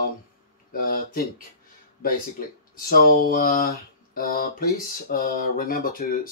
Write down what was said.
think, basically. So please remember to